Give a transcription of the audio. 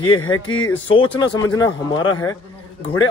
ये है कि सोचना समझना हमारा है, घोड़े।